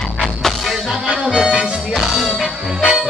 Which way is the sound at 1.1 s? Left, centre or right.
Centre.